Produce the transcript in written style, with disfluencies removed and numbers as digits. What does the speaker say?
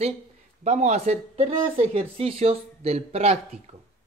¿Sí? Vamos a hacer tres ejercicios del práctico.